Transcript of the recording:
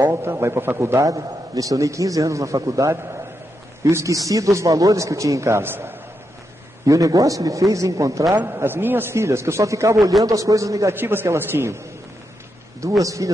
Volta, vai para a faculdade, lecionei 15 anos na faculdade, eu esqueci dos valores que eu tinha em casa. E o negócio me fez encontrar as minhas filhas, que eu só ficava olhando as coisas negativas que elas tinham. Duas filhas.